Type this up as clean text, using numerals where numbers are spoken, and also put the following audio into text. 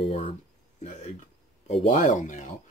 For a while now.